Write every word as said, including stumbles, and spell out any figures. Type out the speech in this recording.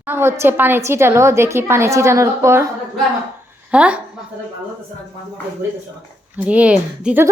হচ্ছে পানি ছিটালো, দেখি পানি ছিটানোর পর। হ্যাঁ রে দিতে।